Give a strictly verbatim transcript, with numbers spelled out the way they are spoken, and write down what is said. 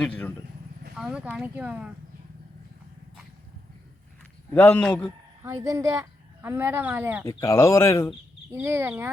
ഇട്ടിട്ടുണ്ട്. അതൊന്ന് കാണിക്കും മാമ. ഇതാന്ന് നോക്ക്. ആ, ഇതെന്റെ അമ്മയുടെ മാലയാ. ഈ കളവ് പറയരുത്. ഇല്ല ഇല്ല, ഞാൻ.